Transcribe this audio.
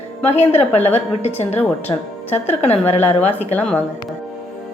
மகேந்திர பல்லவர் விட்டு சென்ற ஒற்றன் சத்ருக்கனன் வரலாறு வாசிக்கலாம் வாங்க.